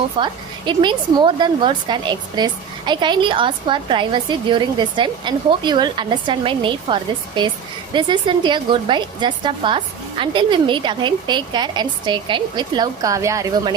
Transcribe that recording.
Far. It means more than words can express. I kindly ask for privacy during this time and hope you will understand my need for this space. This isn't a goodbye, just a pause. Until we meet again, take care and stay kind. With love, Kavya Arivumani.